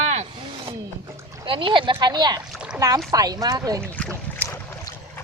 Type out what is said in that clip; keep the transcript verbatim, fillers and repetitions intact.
ากอืมแล้วนี่เห็นไหมคะเนี่ย น้ำใสมากเลยนี่นี่